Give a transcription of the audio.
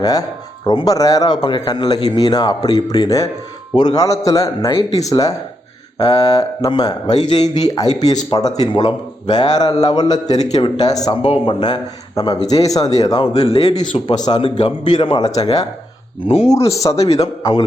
ரொம்ப ரேராக வைப்பாங்க கண்ணழகி மீனா அப்படி இப்படின்னு. ஒரு காலத்தில் 90ஸில் நம்ம வைஜெயந்தி ஐபிஎஸ் படத்தின் மூலம் வேறு லெவலில் தெரிக்க விட்ட சம்பவம் பண்ண நம்ம விஜயசாந்தியை தான் வந்து லேடி சூப்பர் ஸ்டார்னு கம்பீரமாக அழைச்சாங்க. 100% அவங்களுக்கு.